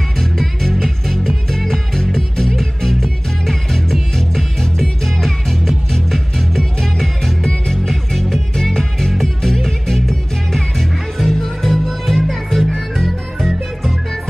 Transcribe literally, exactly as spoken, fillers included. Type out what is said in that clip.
(no speech)